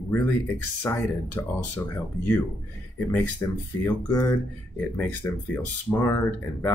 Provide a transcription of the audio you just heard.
Really excited to also help you. It makes them feel good. It makes them feel smart and